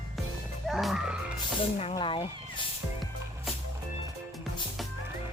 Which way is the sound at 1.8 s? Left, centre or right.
Left.